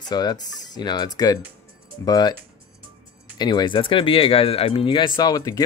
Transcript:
So that's, you know, that's good. But anyways, that's gonna be it, guys. I mean, you guys saw what the